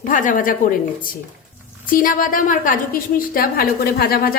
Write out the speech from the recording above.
ভাজা ভাজা করে নিচ্ছি। চীনা বাদাম আর কাজু কিশমিশটা ভালো করে ভাজা ভাজা।